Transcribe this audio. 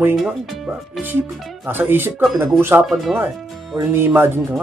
Nga, diba? Isip. Nasa isip ka, pinag-uusapan ka nga eh. Or ini-imagine ka nga.